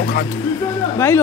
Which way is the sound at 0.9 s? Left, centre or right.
Centre.